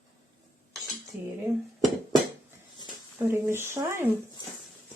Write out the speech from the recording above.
4. Перемішаємо.